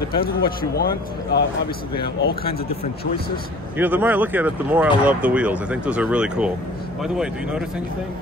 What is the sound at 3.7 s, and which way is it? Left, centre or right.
Speech, centre.